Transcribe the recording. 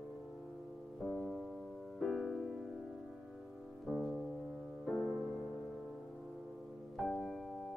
(no speech)